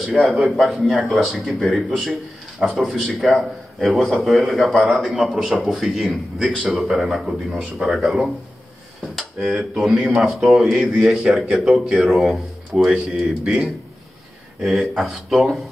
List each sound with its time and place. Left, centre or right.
0.1 s a man's voice: centre
13.4 s a man's voice: centre
14.6 s a man's voice: centre